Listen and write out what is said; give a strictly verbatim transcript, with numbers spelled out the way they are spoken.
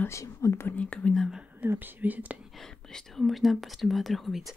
Dalšímu odborníkovi na lepší vyšetření, budeš toho možná potřebovat trochu víc.